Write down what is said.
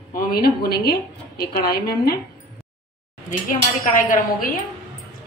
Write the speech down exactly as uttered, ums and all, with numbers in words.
और हम इन्हें भूनेंगे एक कढ़ाई में हमने। देखिए हमारी कढ़ाई गर्म हो गई है।